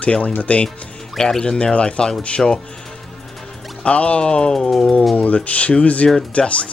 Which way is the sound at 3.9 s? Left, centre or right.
Left.